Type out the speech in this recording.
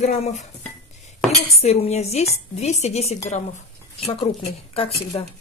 Граммов. И вот сыр у меня здесь 210 граммов. На крупный, как всегда.